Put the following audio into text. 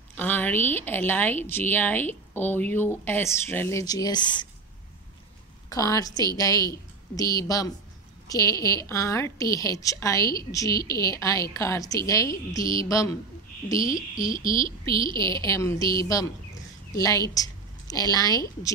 Religious, religious. Karthigai Deepam, Karthigai, Karthigai Deepam, Deepam, Deepam. Light, Light.